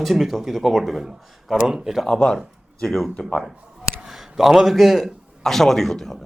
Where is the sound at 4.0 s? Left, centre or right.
Centre.